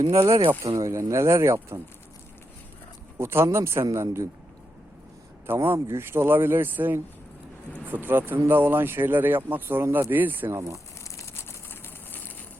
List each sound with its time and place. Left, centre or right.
0.1 s speech: right
0.7 s speech: right
3.2 s a man's voice: right
5.6 s speech: right
10.5 s speech: right
11.7 s a sound: left